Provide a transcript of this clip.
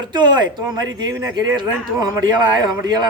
કરતો હોય તો અમારી દેવીના ઘરે રહીને તું હમડિયાળા આવ્યો, હમડિયાળા.